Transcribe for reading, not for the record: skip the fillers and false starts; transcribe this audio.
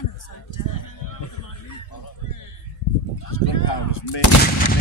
Scrum pound is made.